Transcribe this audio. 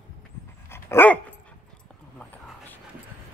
Oh my gosh.